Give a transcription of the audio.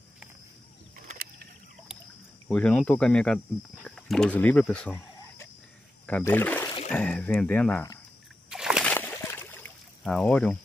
Hoje eu não tô com a minha 12 libras, pessoal. Acabei vendendo a Orion.